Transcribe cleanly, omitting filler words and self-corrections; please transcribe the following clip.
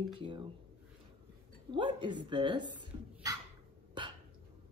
Thank you. What is this? P.